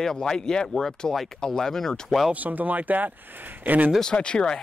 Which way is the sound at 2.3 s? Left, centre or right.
Right.